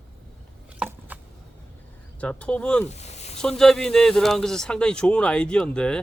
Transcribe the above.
자, 톱은 손잡이 내에 들어간 것은 상당히 좋은 아이디어인데.